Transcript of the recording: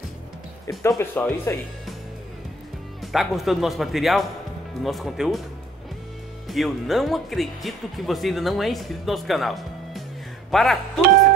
Então, pessoal, é isso aí. Tá gostando do nosso material? Do nosso conteúdo? Eu não acredito que você ainda não é inscrito no nosso canal. Para tudo que você